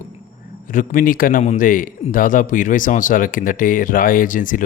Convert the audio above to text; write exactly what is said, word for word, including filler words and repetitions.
రుక్మిణి కన్నా ముందే దాదాపు ఇరవై సంవత్సరాల కిందటే రా ఏజెన్సీలో.